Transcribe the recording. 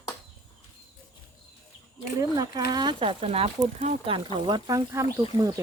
อย่าลืมนะคะ ศาสนาพุทธเท่าการเขาวัดฟังธรรมทุกมือเป็น